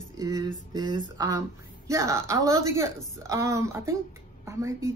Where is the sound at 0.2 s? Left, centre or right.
Centre.